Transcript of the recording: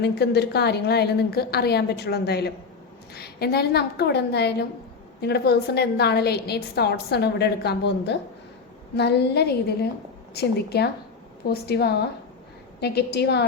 നിങ്ങൾക്ക് എന്തൊരു കാര്യങ്ങളായാലും നിങ്ങൾക്ക് അറിയാൻ പറ്റുള്ളൂ. എന്തായാലും നമുക്കിവിടെ എന്തായാലും നിങ്ങളുടെ പേഴ്സൺ എന്താണ് late night thoughts ആണ് ഇവിടെ എടുക്കാൻ പോകുന്നത്. നല്ല രീതിയിൽ ചിന്തിക്കുക, പോസിറ്റീവ് ആവുക, നെഗറ്റീവ്.